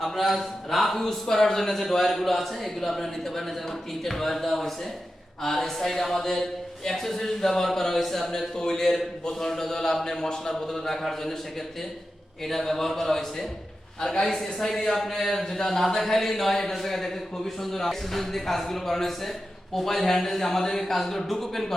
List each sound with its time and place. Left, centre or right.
0.0 s a man's voice: centre
12.5 s a man's voice: centre